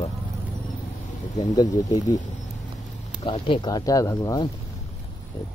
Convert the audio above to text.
जंगल जो भी कांटे कांटा भगवान।